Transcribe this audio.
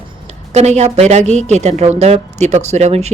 Kanhaiya Bairagi, Ketan Raundal, Deepak Suryavanshi.